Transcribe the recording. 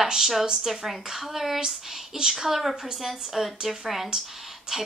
That shows different colors. Each color represents a different type.